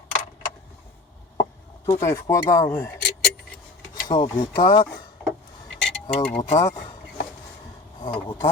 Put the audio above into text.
Tutaj wkładamy sobie tak, albo tak, albo tak.